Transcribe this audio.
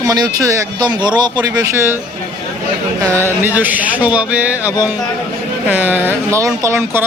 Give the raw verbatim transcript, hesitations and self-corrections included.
মানে হচ্ছে একদম ঘরোয়া পরিবেশে আহ, নিজস্বভাবে এবং আহ, লালন পালন করা।